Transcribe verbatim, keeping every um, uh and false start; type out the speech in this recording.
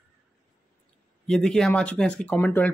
ये देखिए हम आ चुके हैं इसकी कॉमन टॉयलेट।